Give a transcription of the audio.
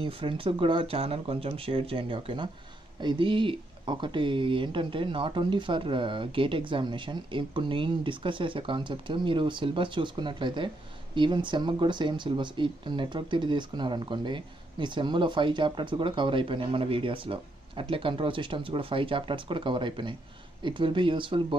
మీ ఫ్రెండ్స్కి కూడా ఛానల్ కొంచెం షేర్ చేయండి, ఓకేనా? ఇది ఒకటి ఏంటంటే not only for GATE examination. ఇప్పుడు నేను డిస్కస్ చేసే కాన్సెప్ట్స్ మీరు సిలబస్ చూసుకున్నట్లయితే ఈవెన్ సెమ్కి కూడా సేమ్ సిలబస్. ఈ నెట్వర్క్ థియరీ తీసుకున్నారనుకోండి, మీ సెమ్లో 5 చాప్టర్స్ కూడా కవర్ అయిపోయినాయి మన వీడియోస్లో. అట్లే కంట్రోల్ సిస్టమ్స్ కూడా 5 చాప్టర్స్ కూడా కవర్ అయిపోయినాయి. It will be useful.